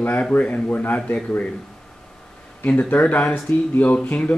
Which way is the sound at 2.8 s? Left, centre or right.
Left.